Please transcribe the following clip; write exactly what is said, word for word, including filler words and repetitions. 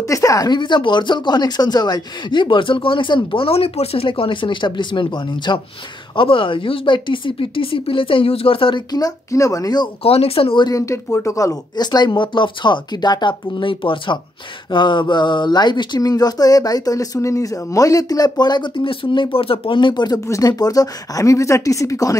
त्यस्तै हामी बिचमा भर्चुअल कनेक्सन छ भाइ। यही भर्चुअल कनेक्सन बनाउने प्रोसेसलाई कनेक्सन इस्टाब्लिसमेन्ट भनिन्छ। अब use by TCP, टिसिपीले चाहिँ युज गर्छ अरे किन? किनभने यो connection oriented protocol हो, यसलाई मतलब छ कि डाटा पुग्नै पर्छ। लाइभ स्ट्रिमिङ जस्तो, ए भाइ तैँले सुने नि, मैले तिमीलाई पढाएको तिमीले सुन्नै पर्छ, पढ्नै पर्छ, बुझ्नै पर्छ। हामी बिचमा टिसिपी कनेक्सन।